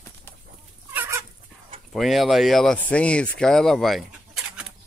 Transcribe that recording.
Põe ela aí, ela sem riscar, ela vai.